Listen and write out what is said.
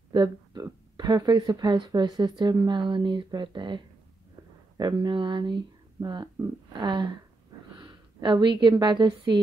The perfect surprise for her sister Melanie's birthday. Or Melanie. A weekend by the sea.